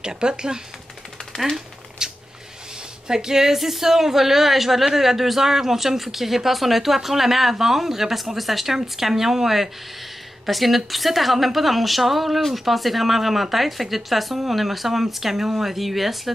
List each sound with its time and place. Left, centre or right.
0.0 s speech: right
2.0 s a sound: centre
3.1 s speech: centre